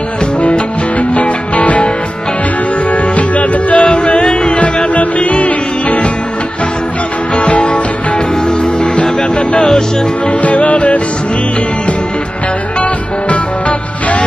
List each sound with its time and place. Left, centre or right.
0.4 s music: left
2.9 s music: left
3.7 s music: left
4.9 s music: left
7.3 s music: left
8.6 s music: left
10.4 s music: left
13.3 s music: left